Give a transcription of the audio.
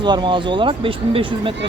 Var mağaza olarak. 5500 metre.